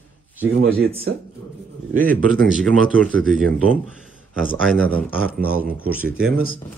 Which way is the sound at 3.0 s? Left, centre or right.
Centre.